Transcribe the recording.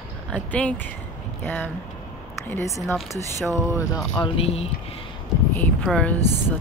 I think, yeah, it is enough to show the early April's.